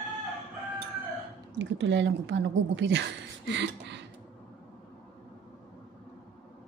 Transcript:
Hindi ko tuloy alam kung paano gugupitan.